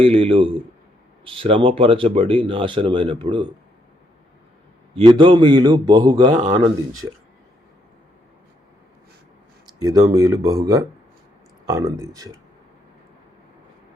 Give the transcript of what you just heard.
ఇశ్రాయేలీయులు శ్రమపరచబడి నాశనమైనప్పుడు ఎదోమీయులు బహుగా ఆనందించారు. ఎదోమీయులు బహుగా ఆనందించారు.